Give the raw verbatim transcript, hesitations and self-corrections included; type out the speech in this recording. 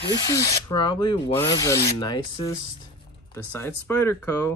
This is probably one of the nicest, besides Spyderco,